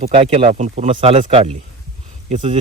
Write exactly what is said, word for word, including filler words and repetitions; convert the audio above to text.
तो काय केला आपण, पूर्ण सालच काढली. याचं जे.